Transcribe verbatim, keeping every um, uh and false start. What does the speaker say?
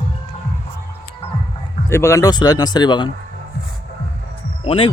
এই বাগানটাও সুরাজ নার্সারি বাগান, অনেক।